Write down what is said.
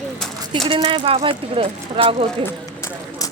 तिकडे नाही बाबा, तिकडं रागवते.